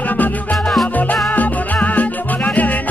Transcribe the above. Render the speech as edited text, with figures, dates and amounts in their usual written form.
La madrugada, volar, volar, yo volaré de